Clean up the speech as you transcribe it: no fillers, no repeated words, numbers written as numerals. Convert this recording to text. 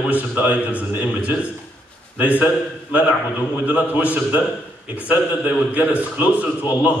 Worship the idols and the images? They said, ما نعبدهم, we do not worship them except that they would get us closer to Allah.